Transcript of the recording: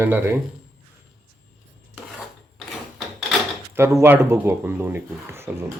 येणार आहे. तर वाट बघू आपण 2-1 मिनिट अजून.